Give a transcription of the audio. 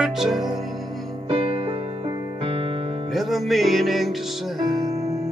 Never meaning to send.